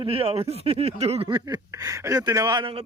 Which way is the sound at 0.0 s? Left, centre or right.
Right.